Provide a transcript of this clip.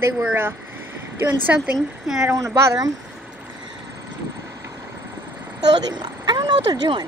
They were doing something, and I don't want to bother them. Oh, I don't know what they're doing.